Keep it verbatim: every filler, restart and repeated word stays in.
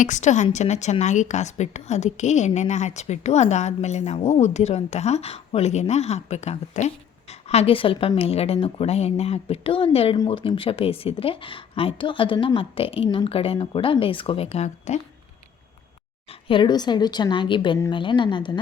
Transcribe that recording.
Next ಹಂಚನ್ನು ಚೆನ್ನಾಗಿ ಕಾಸಿಬಿಟ್ಟು ಅದಕ್ಕೆ ಎಣ್ಣೆನ ಹಚ್ಚಿಬಿಟ್ಟು ಅದಾದಮೇಲೆ ನಾವು ಉದ್ದಿರುವಂತಹ ಹೋಳಿಗೆನ ಹಾಕಬೇಕಾಗುತ್ತೆ. ಹಾಗೆ ಸ್ವಲ್ಪ ಮೇಲ್ಗಡೆನೂ ಕೂಡ ಎಣ್ಣೆ ಹಾಕಿಬಿಟ್ಟು ಒಂದೆರಡು ಮೂರು ನಿಮಿಷ ಬೇಯಿಸಿದರೆ ಆಯಿತು. ಅದನ್ನು ಮತ್ತೆ ಇನ್ನೊಂದು ಕಡೆಯೂ ಕೂಡ ಬೇಯಿಸ್ಕೋಬೇಕಾಗುತ್ತೆ. ಎರಡು ಸೈಡು ಚೆನ್ನಾಗಿ ಬೆಂದಮೇಲೆ ನಾನು ಅದನ್ನು.